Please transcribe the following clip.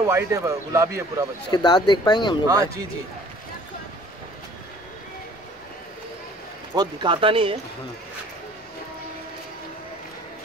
White है, गुलाबी है पूरा बच्चा। इसके दांत देख पाएंगे हम लोग? हाँ जी जी, बहुत दिखाता नहीं है। हाँ।